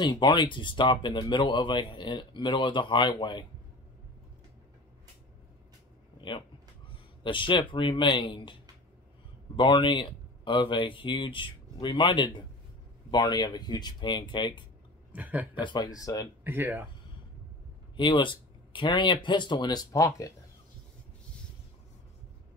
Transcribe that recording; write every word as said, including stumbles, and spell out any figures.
Barney to stop in the middle of a in middle of the highway. Yep. The ship remained Barney of a huge reminded Barney of a huge pancake. That's what he said. Yeah. He was carrying a pistol in his pocket.